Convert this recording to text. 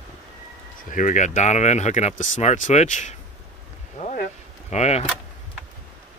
So here we got Donovan hooking up the smart switch. Oh yeah. Oh yeah.